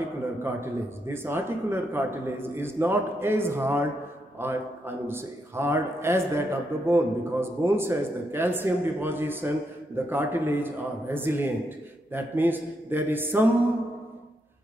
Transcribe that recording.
Articular cartilage. This articular cartilage is not as hard, I would say hard as that of the bone, because bone has the calcium deposition, the cartilage are resilient. That means there is some